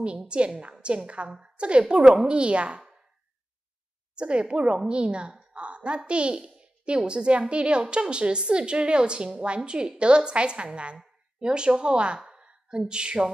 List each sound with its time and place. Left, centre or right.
0.0 s a woman's voice: right
4.1 s a woman's voice: right
12.3 s a sound: centre